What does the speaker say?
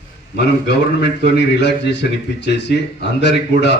మనం గవర్నమెంట్తోని రిలాక్సేషన్ ఇప్పించేసి అందరికి కూడా.